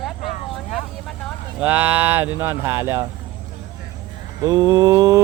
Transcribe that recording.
ว้า ได้นอนถ่าแล้ว ปุ